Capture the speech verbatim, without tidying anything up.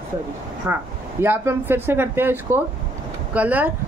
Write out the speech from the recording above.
Sorry हाँ, यहाँ पे हम फिर से करते हैं इसको कलर।